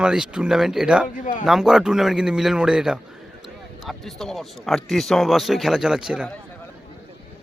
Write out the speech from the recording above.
Tournament, এটা নাম করা টুর্নামেন্ট কিন্তু মিলন মোড়ে এটা 38তম বর্ষ। 38তম বর্ষে খেলা চালাচ্ছে এরা।